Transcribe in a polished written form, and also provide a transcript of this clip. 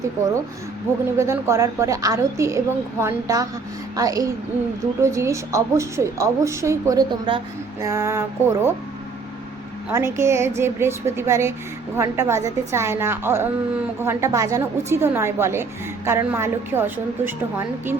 করো। ভোগ নিবেদন করার পরে আরতি এবং ঘণ্টা, এই দুটো জিনিস অবশ্যই অবশ্যই করে তোমরা করো। অনেকে যে বৃহস্পতিবারে ঘণ্টা বাজাতে চায় না, ঘণ্টা বাজানো উচিতও নয় বলে, কারণ মা লক্ষ্মী অসন্তুষ্ট হন। কিন্তু।